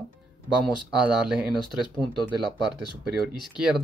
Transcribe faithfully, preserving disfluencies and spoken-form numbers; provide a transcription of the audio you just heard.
Vamos a darle en los tres puntos de la parte superior izquierda.